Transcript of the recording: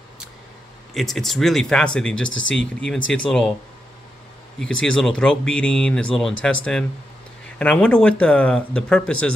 It's really fascinating just to see. You could even see its little, you can see his little throat beating, his little intestine. And I wonder what the purpose is.